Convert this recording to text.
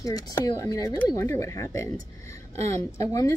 Here too. I mean, I really wonder what happened. I warmed this.